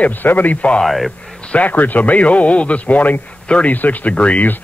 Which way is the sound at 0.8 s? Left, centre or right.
Centre.